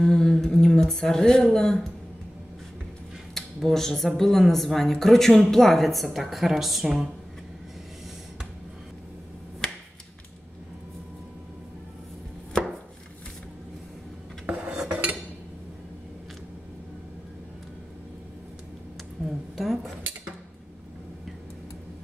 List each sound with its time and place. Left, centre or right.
0.0 s speech: centre
3.6 s speech: centre
9.6 s finger snapping: centre
14.4 s cutlery: right
19.2 s a sound: centre